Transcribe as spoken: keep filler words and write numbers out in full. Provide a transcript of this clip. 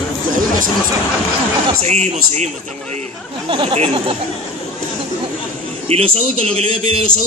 Los adultos hacemos... Seguimos, seguimos, estamos ahí. Atentos. Y los adultos, lo que le voy a pedir a los adultos.